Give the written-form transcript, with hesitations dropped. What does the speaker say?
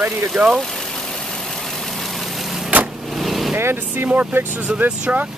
Ready to go. And to see more pictures of this truck,